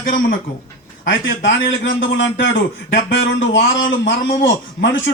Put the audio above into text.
నగరమునకు. అయితే దానియేలు గ్రంథములు అంటాడు, 72 వారాలు మర్మము మనుషుడు.